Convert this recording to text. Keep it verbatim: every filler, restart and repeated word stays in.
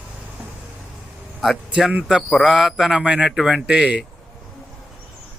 అత్యంత పురాతనమైనటువంటి.